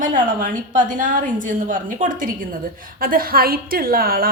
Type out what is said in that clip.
അളവാണ് ഈ 16 ഇഞ്ച് എന്ന് പറഞ്ഞ് കൊടുത്തിരിക്കുന്നത്. അത് ഹൈറ്റ് ഉള്ള.